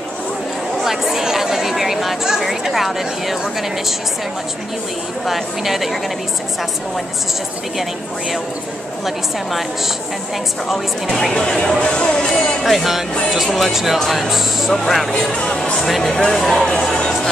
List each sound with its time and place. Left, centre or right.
0.8 s speech: centre
5.2 s speech: centre
9.0 s speech: centre
10.7 s speech: centre
12.6 s speech: centre
15.1 s speech: centre